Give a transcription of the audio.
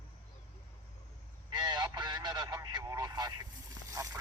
예, 앞으로 1m 35로 40. 앞으로.